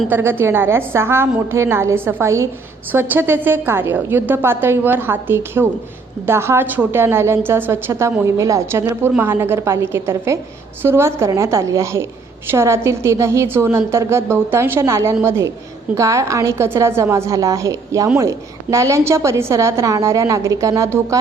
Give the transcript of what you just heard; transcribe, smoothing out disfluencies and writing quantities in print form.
अंतर्गत येणाऱ्या सहा मोठे नालेसफाई स्वच्छतेचे कार्य युद्धपातळीवर हाती घेऊन 10 छोट्या नाल्यांच्या स्वच्छता मोहिमेला चंद्रपूर महानगरपालिकेतर्फे सुरुवात करण्यात आली आहे. शहरातील तीनही झोन अंतर्गत बहुतांश नाल्यांमध्ये गाळ आणि कचरा जमा झाला आहे. यामुळे नाल्यांच्या परिसरात राहणाऱ्या नागरिकांना धोका.